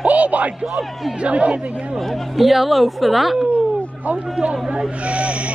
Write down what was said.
Oh my God! Yellow. Yellow for that. How did you got red?